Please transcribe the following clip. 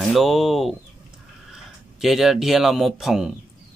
Lô. Chế dhia los mus phoom.